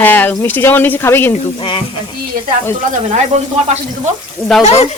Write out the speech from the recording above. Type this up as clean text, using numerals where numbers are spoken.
হ্যাঁ, মিষ্টি যেমন নিচে খাবে কিন্তু। এতে আর তোলা যাবে না। বৌদি তোমার পাশে দিয়ে দেবো। দাও দাও।